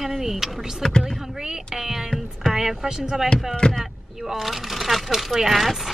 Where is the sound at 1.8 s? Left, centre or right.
Centre.